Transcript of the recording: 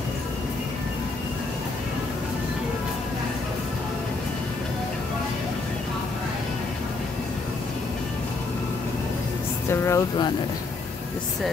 It's the Roadrunner. It says.